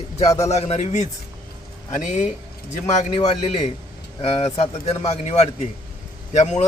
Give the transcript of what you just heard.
जादा लागणारी वीज आणि जी मागणी वाढलेली आहे, सातत्यानं मागणी वाढते, त्यामुळं.